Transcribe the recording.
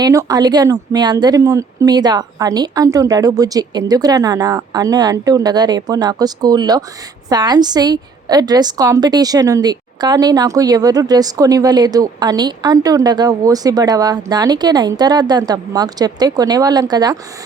నేను అలిగాను మీ అందరి మీద అని అంటుంటాడు బుజ్జి. ఎందుకురా నాన్న అని అంటూ ఉండగా, రేపు నాకు స్కూల్లో fancy dress competition ఉంది, కానీ నాకు ఎవరు డ్రెస్ కొనివ్వలేదు అని అంటూ ఉండగా, ఓసి బడవా, దానికేనా ఇంత రాద్ధాంతం, మాకు చెప్తే కొనేవాళ్ళం కదా.